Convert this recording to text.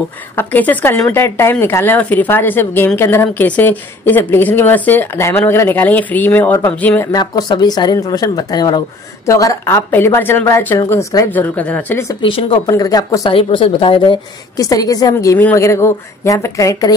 अब कैसे इसका अनलिमिटेड टाइम निकालना है और फ्री फायर जैसे गेम के अंदर हम कैसे इस एप्लीकेशन की मदद से डायमंड वगैरह निकालेंगे फ्री में और पबजी में, मैं आपको सभी सारी इन्फॉर्मेशन बताने वाला हूँ। तो अगर आप पहली बार चैनल पर आए, चैनल को सब्सक्राइब जरूर कर देना। चलिए इस एप्लीकेशन को ओपन करके आपको सारी प्रोसेस बता देते हैं किस तरीके से हम गेमिंग वगैरह को यहाँ पे कनेक्ट करेंगे।